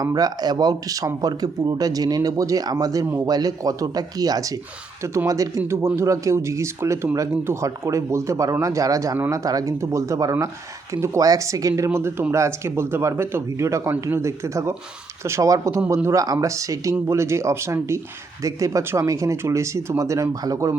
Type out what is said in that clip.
আমরা অ্যাবাউট সম্পর্কে পুরোটা জেনে নেব যে আমাদের মোবাইলে কতটা কি আছে। তো তোমাদের কিন্তু বন্ধুরা কেউ জিজ্ঞেস করলে তোমরা কিন্তু হট করে বলতে পারো না, যারা জানো না তারা কিন্তু বলতে পারো না, কিন্তু কয়েক সেকেন্ডের মধ্যে তোমরা আজকে বলতে পারবে। তো ভিডিওটা কন্টিনিউ দেখতে থাকো। তো সবার প্রথম বন্ধুরা আমরা সেটিং বলে যে অপশানটি দেখতে পাচ্ছ, আমি এখানে চলে এসেছি। তোমাদের আমি ভালো করে